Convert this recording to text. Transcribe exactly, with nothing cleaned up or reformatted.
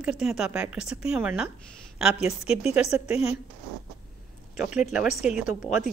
करते हैं तो आप ऐड कर सकते हैं, वरना आप ये स्किप भी कर सकते हैं। चॉकलेट लवर्स के लिए तो बहुत ही।